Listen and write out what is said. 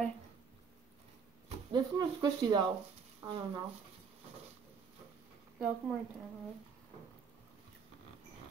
This one is squishy though. I don't know. They look more tan.